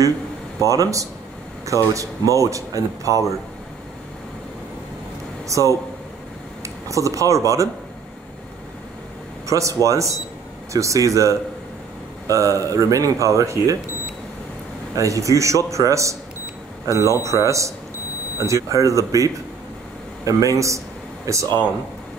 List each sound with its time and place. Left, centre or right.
0.6 s speech: right
5.5 s speech: right
9.5 s speech: right
15.0 s speech: right